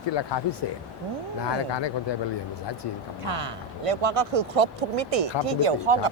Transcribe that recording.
คิดราคาพิเศษนะในการให้คนไทยไปเรียนภาษาจีนกลับมา ค่ะ เรียกว่าก็คือครบทุกมิติ ครับ ที่เกี่ยวข้องกับ